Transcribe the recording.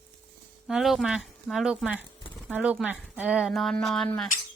มาลูกมา มาลูกมา มาลูกมา เออ นอนนอนมา